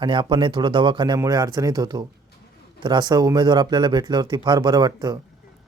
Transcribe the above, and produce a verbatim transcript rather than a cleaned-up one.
आणि आपणही थोडं दवाखान्यामुळे अडचणीत होतो. तर असं उमेदवार आपल्याला भेटल्यावरती फार बरं वाटतं.